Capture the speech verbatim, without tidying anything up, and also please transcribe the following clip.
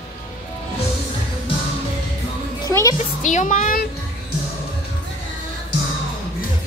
Can we get the steel, Mom?